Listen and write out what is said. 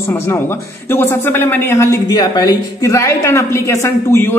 समझना होगा। देखो सबसे पहले मैंने यहां लिख दिया है पहले कि write an application to your